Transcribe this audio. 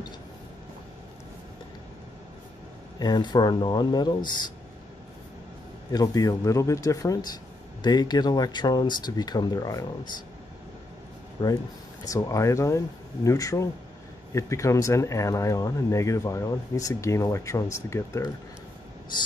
And for our nonmetals, it'll be a little bit different. They get electrons to become their ions, right? So iodine, neutral, it becomes an anion, a negative ion. It needs to gain electrons to get there.